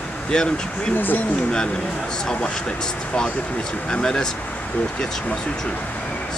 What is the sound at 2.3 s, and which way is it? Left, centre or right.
Speech, centre.